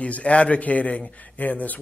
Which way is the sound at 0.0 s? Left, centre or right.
Left.